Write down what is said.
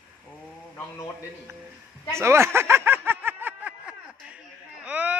โอ้ น้องโน้ตเด้นี่ สวัสดี โอ้